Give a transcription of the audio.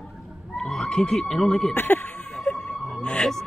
Oh, I can't keep, I don't like it. Oh man.